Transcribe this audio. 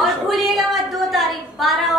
और भूलिएगा मत, 2 तारीख 12।